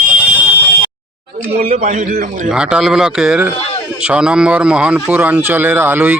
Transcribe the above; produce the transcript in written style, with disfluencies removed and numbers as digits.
ঘাটাল ব্লকের 6 নম্বর মোহনপুর অঞ্চলের আলুই।